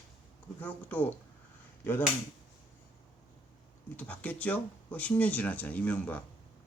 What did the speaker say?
그리고 결국 또 여당이 또 바뀌었죠? 10년 지났잖아요. 이명박.